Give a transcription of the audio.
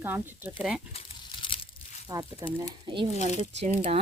காமிச்சிட்ருக்கிறேன், பார்த்துக்கோங்க. இவங்க வந்து சிந்தான்.